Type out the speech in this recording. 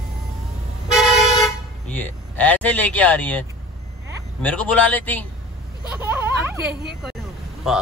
ये ऐसे लेके आ रही है, मेरे को बुला लेती।